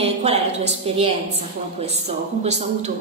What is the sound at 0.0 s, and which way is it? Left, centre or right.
A woman's voice, right.